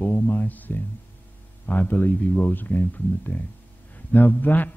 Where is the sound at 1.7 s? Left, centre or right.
Left.